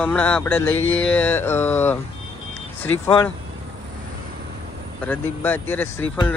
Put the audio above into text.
હમણાં આપણે લઈએ શ્રીફળ. પ્રદીપભાઈ અત્યારે શ્રીફળ.